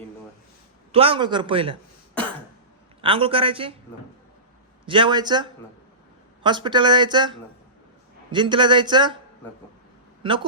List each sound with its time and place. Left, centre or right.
0.9 s speech: centre
3.0 s speech: centre
4.9 s speech: centre
10.2 s speech: centre